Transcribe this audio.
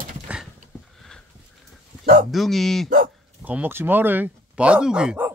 흰둥이 겁먹지 마래. 바둑이.